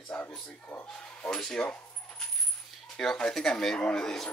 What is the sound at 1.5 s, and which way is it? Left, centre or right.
Speech, left.